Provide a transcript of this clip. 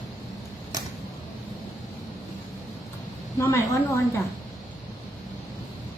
หน่อไม้อ่อนๆจ้ะ